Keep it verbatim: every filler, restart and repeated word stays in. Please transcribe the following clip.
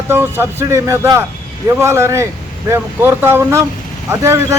Subsidy మీద ఇవ్వాలని మేము కోరుతా ఉన్నాం. అదేవిధంగా.